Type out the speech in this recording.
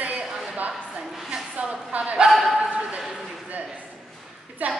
Say it on the box then. You can't sell a product with a feature that doesn't exist. It's